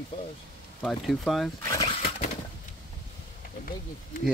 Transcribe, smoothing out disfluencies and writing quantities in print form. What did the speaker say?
525?